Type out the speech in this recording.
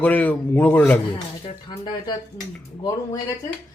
করে গুঁড়ো করে রাখবে। হ্যাঁ, এটা ঠান্ডা, এটা গরম হয়ে গেছে।